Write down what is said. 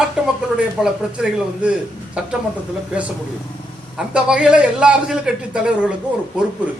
நாட்டு மக்களுடைய பல பிரச்சனைகளை வந்து சட்டமன்றத்தில் பேச முடியும். அந்த வகையில எல்லா அரசியல் கட்சி தலைவர்களுக்கும் ஒரு பொறுப்பு இருக்கு.